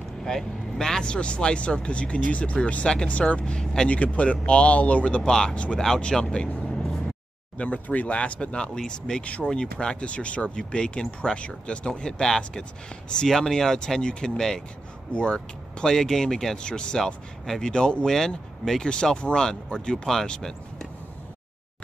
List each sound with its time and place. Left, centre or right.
0.2 s speech: centre
7.5 s speech: left
9.2 s speech: left
9.5 s speech: centre